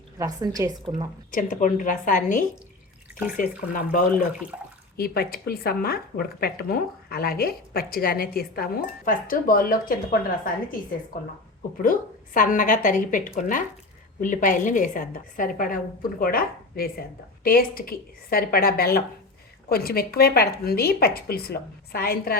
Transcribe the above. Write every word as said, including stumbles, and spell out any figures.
రసం చేసుకుందాం. చింతపండు రసాన్ని తీసేసుకుందాం బౌల్లోకి. ఈ పచ్చి పులుసు అమ్మ ఉడకపెట్టము, అలాగే పచ్చిగానే తీస్తాము. ఫస్ట్ బౌల్లోకి చింతపండు రసాన్ని తీసేసుకున్నాం. ఇప్పుడు సన్నగా తరిగి పెట్టుకున్న ఉల్లిపాయల్ని వేసేద్దాం. సరిపడా ఉప్పును కూడా వేసేద్దాం. టేస్ట్కి సరిపడా బెల్లం కొంచెం ఎక్కువే పడుతుంది పచ్చి పులుసులో. సాయంత్రం.